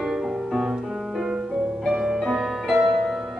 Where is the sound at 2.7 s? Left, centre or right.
Centre.